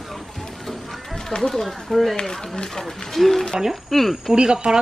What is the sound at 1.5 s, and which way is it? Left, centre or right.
Speech, centre.